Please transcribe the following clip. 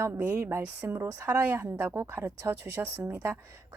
매일 말씀으로 살아야 한다고 가르쳐 주셨습니다.